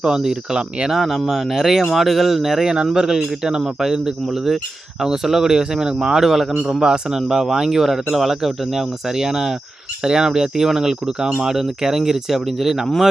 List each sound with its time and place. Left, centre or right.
0.0 s speech: centre
6.7 s speech: centre